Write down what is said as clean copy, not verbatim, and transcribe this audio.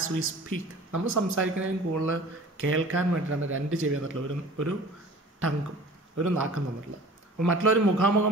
We speak. നമ്മൾ സംസാരിക്കുന്നതിനും കൂടുതൽ കേൾക്കാൻ വേണ്ടിയിട്ടാണ് രണ്ട് ചെവി തന്നിട്ടുള്ളത്, ഒരു ടങ്കും ഒരു നാക്കും തന്നിട്ടുള്ളത്. അപ്പോൾ മറ്റുള്ളവർ മുഖാമുഖം.